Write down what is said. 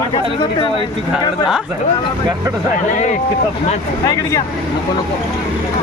हा? नको नको.